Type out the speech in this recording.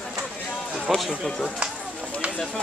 Fortsæt.